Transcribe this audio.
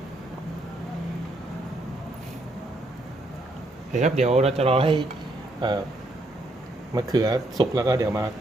โอเคครับเดี๋ยวเราจะรอให้ มะเขือสุกแล้วก็เดี๋ยวมา